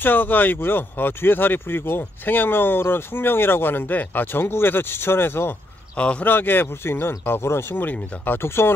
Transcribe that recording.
십자가이고요. 두해살이 풀이고 생약명으로는 석명이라고 하는데 전국에서 지천에서 흔하게 볼 수 있는 그런 식물입니다. 독성은